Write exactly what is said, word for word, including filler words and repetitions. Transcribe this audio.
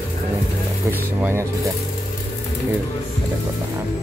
Ini bagus semuanya sudah. Ada kotaan.